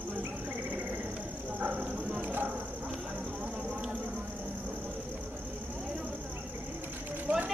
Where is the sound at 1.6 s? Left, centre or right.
Right.